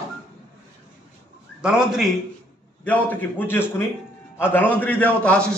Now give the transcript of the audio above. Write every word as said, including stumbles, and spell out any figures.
ధన్వంతరి దేవతకి పూజ చేసుకుని ఆ ధన్వంతరి దేవత ఆశీస్సు.